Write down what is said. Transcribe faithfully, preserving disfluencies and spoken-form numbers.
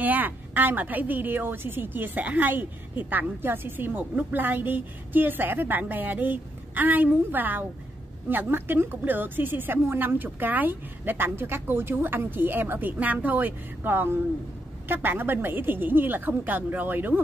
Nha. Ai mà thấy video xê xê chia sẻ hay thì tặng cho xê xê một nút like đi, chia sẻ với bạn bè đi. Ai muốn vào nhận mắt kính cũng được, xê xê sẽ mua năm mươi cái để tặng cho các cô chú anh chị em ở Việt Nam thôi. Còn các bạn ở bên Mỹ thì dĩ nhiên là không cần rồi, đúng không?